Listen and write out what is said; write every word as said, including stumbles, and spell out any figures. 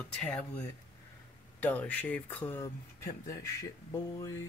Tablet, Dollar Shave Club, pimp that shit, boy.